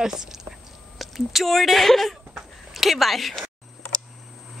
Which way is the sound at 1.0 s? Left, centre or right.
Centre.